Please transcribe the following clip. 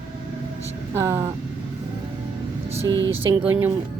Si Syngonium.